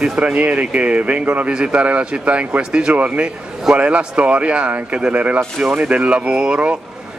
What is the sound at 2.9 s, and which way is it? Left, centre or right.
Speech, right.